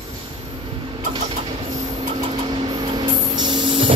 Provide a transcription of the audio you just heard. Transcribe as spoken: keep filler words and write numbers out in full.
(no speech)